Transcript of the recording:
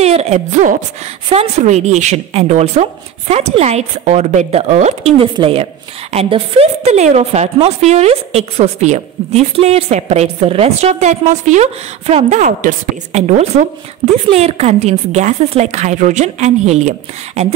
Layer absorbs sun's radiation, and also satellites orbit the earth in this layer. And the fifth layer of atmosphere is exosphere. This layer separates the rest of the atmosphere from the outer space, and also this layer contains gases like hydrogen and helium. And